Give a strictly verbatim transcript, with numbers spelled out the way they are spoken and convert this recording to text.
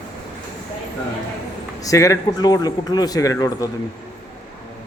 हां, सिगारेट कुठलं ओढलं? कुठलं सिगारेट ओढता तुम्ही?